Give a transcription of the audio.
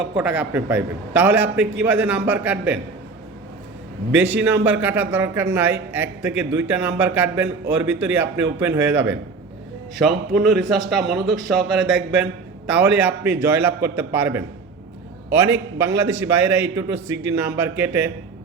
লক্ষ টাকা আপনি পাইবেন। তাহলে আপনি কীভাবে নাম্বার কাটবেন? বেশি নাম্বার কাটার দরকার নাই, এক থেকে দুইটা নাম্বার কাটবেন, ওর ভিতরেই আপনি ওপেন হয়ে যাবেন। সম্পূর্ণ রিসার্চটা মনোযোগ সহকারে দেখবেন, তাহলে আপনি জয়লাভ করতে পারবেন। অনেক বাংলাদেশি বাইরে এই টোটো সিগডি নাম্বার কেটে।